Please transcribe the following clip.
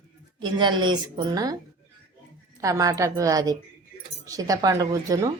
గింజలు తీసుకున్న టమాటాకు అది చింతపండు గుజ్జును.